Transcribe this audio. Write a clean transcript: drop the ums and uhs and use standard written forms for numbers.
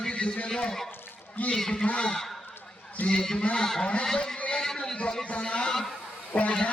ที่สุดในโลก25 45ขอให้โชคดีนะ1 2 3ปล่อย.